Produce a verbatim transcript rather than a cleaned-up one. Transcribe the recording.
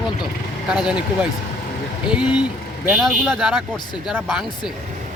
পর্যন্ত কারা জানি কোবাইছে। এই ব্যানারগুলা যারা করছে, যারা ভাঙছে।